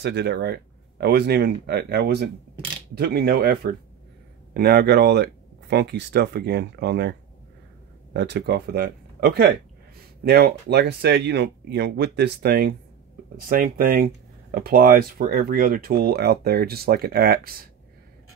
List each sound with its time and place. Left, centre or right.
0.0 s speech: right